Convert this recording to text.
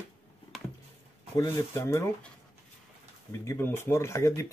كل اللي بتعمله بتجيب المسمار، الحاجات دي.